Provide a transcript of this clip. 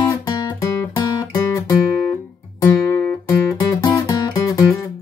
(no speech)